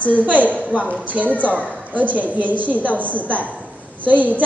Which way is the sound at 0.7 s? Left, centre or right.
Left.